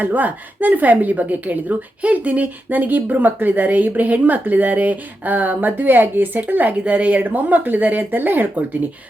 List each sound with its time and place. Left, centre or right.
0.0 s a woman's voice: right